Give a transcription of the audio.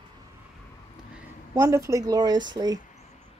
Wonderfully, gloriously.